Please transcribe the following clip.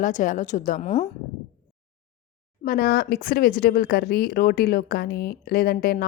ఎలా చేయాలో చూద్దాము. మన mixed vegetable curry రోటీలో కానీ లేదంటే.